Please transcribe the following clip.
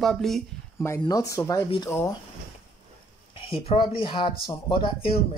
Probably might not survive it, or he probably had some other ailment.